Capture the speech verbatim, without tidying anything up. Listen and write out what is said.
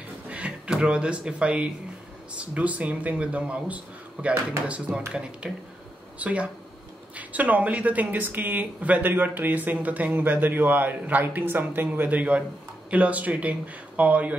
To draw this. If I do same thing with the mouse, okay, I think this is not connected. So yeah, so normally the thing is ki whether you are tracing the thing, whether you are writing something, whether you are illustrating or you are